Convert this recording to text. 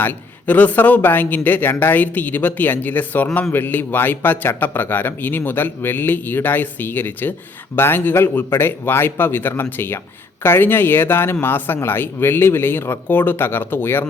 Reserve ബാങ്കിന്റെ 2025 സ്വർണം വെള്ളി വായ്പാ ചട്ടപ്രകാരം ഇനി മുതൽ വെള്ളി ഈടായി സ്വീകരിച്ച് ബാങ്കുകൾ ഉൾപ്പെടെ വായ്പ വിതരണം ചെയ്യാം. കഴിഞ്ഞ ഏതാനും മാസങ്ങളായി വെള്ളി വിലയും റെക്കോർഡ് തകർത്ത് ഉയർന്ന.